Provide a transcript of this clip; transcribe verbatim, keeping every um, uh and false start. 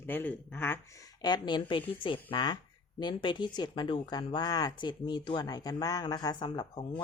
ได้เลยนะคะ แอดเน้นไปที่ เจ็ด นะ เน้นไปที่ เจ็ด มาดูกันว่า เจ็ด มีตัวไหนกันบ้างนะคะสำหรับของงวด